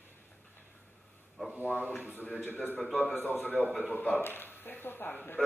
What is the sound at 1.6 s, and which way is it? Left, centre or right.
Speech, right.